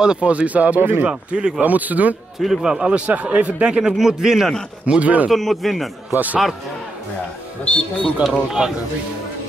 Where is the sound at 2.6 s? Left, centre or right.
Centre.